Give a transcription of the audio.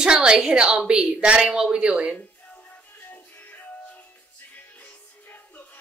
Trying to like hit it on beat. That ain't what we doing.